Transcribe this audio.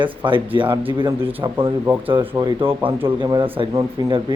S 5G, 8 GB RAM, 256 GB, box charger সহ। এটাও punch hole camera, side Mount fingerprint.